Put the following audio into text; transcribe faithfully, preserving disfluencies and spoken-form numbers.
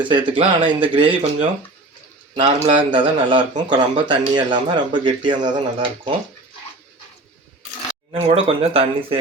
சேர்த்துக்கலாம். ஆனால் இந்த கிரேவி கொஞ்சம் நார்மலாக இருந்தால் தான் நல்லாயிருக்கும். ரொம்ப தண்ணியாக இல்லாமல் ரொம்ப கெட்டியாக இருந்தால் தான் நல்லாயிருக்கும். இன்னும் கூட கொஞ்சம் தண்ணி சே.